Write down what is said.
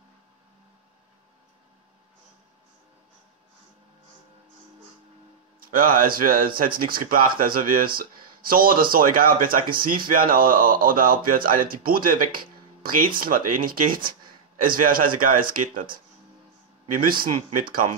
Ja, es hätte nichts gebracht, also wir es so oder so, egal ob wir jetzt aggressiv werden oder ob wir jetzt alle die Bude wegbrezeln, was eh nicht geht. Es wäre scheißegal, es geht nicht. Wir müssen mitkommen.